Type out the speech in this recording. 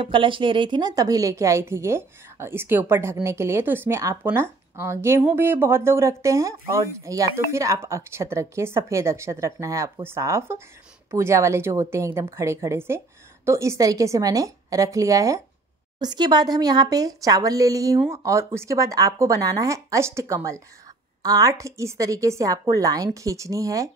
कलश ले रही थी ना तभी लेके आई थी ये, इसके ऊपर ढकने के लिए। तो इसमें आपको ना गेहूं भी बहुत लोग रखते हैं, और या तो फिर आप अक्षत रखिए, सफ़ेद अक्षत रखना है आपको, साफ पूजा वाले जो होते हैं एकदम खड़े खड़े से। तो इस तरीके से मैंने रख लिया है। उसके बाद हम यहाँ पे चावल ले ली हूँ और उसके बाद आपको बनाना है अष्टकमल। 8 इस तरीके से आपको लाइन खींचनी है।